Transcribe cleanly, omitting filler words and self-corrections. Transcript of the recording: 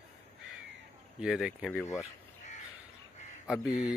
ये देखें व्यूअर, अभी।